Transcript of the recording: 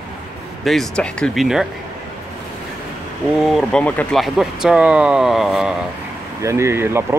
دايز تحت البناء، وربما كتلاحظوا حتى يعني la.